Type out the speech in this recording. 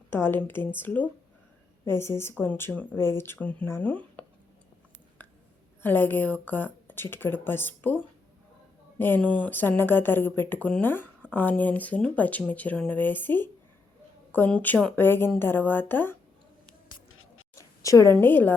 తాలింపు దినుసులు వేసేసి కొంచెం వేగించుకుంటున్నాను. అలాగే ఒక చిటికెడు పసుపు, నేను సన్నగా తరిగి పెట్టుకున్న ఆనియన్స్ను పచ్చిమిర్చి రెండు వేసి కొంచెం వేగిన తర్వాత చూడండి ఇలా.